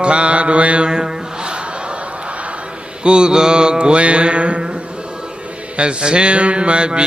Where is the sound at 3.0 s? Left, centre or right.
Right.